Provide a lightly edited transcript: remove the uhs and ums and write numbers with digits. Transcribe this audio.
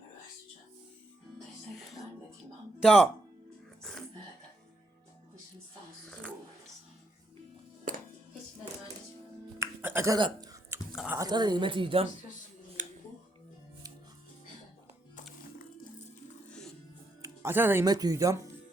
Uğraşacağım. Teşekkürler Nedime Hanım. Tamam. Sizlere de. Başınız sağ olsun. Hiç neden anneciğim. Aşağıda yemek yiyeceğim. İstiyorsun. Aşağıda yemek yiyeceğim.